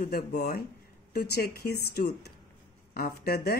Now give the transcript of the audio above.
To the boy to check his tooth. After that,